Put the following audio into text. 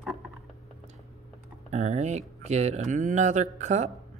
All right, get another cup.